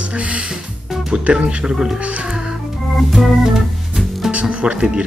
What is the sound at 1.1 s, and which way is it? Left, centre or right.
Speech, right.